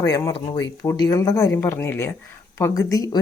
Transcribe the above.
പറയാൻ മറന്നുപോയി, പൊടികളുടെ കാര്യം പറഞ്ഞില്ല. പകുതി.